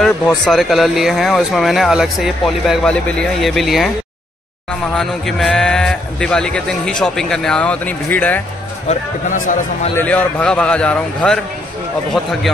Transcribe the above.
बहुत सारे कलर लिए हैं और इसमें मैंने अलग से ये पॉली बैग वाले भी लिए हैं, ये भी लिए हैं। महान हूँ कि मैं दिवाली के दिन ही शॉपिंग करने आया हूँ, इतनी भीड़ है और इतना सारा सामान ले लिया और भगा भगा जा रहा हूँ घर और बहुत थक गया।